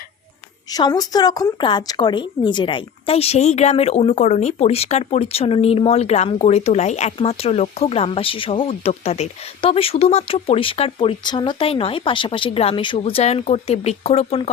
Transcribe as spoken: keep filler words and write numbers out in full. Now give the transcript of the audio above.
সমস্ত রকম কাজ করে নিজেরাই। তাই সেই গ্রামের অনুকরণেই পরিষ্কার পরিচ্ছন্ন নির্মল গ্রাম গড়ে তোলাই একমাত্র লক্ষ্য গ্রামবাসী সহ উদ্যোক্তাদের। তবে শুধুমাত্র পরিষ্কার পরিচ্ছন্নতাই নয়, পাশাপাশি গ্রামে সবুজায়ন করতে বৃক্ষরোপণ।